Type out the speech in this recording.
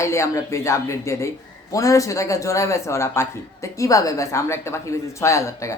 পাইলে আমরা পেজে আপডেট দিয়ে দিই। 1500 টাকা জোড়া বেচে ওরা পাখি। তো কীভাবে বেচে? আমরা একটা পাখি বেচি 6000 টাকা।